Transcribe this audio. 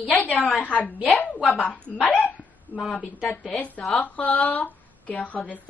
Y te vamos a dejar bien guapa, ¿vale? Vamos a pintarte esos ojos, qué ojos de